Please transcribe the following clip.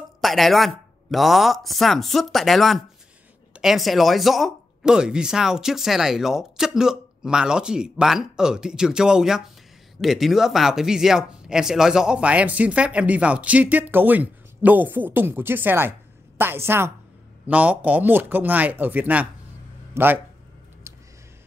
Tại Đài Loan. Đó, sản xuất tại Đài Loan. Em sẽ nói rõ bởi vì sao chiếc xe này nó chất lượng mà nó chỉ bán ở thị trường châu Âu nhá. Để tí nữa vào cái video em sẽ nói rõ và em xin phép em đi vào chi tiết cấu hình, đồ phụ tùng của chiếc xe này. Tại sao nó có 102 ở Việt Nam. Đây.